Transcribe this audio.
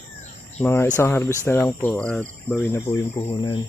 Mga isang harvest na lang po at bawi na po yung puhunan.